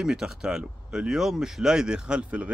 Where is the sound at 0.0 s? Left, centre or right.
Centre.